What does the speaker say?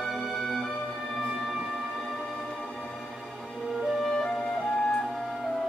(no speech)